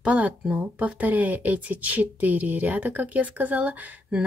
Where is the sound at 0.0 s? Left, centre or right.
Centre.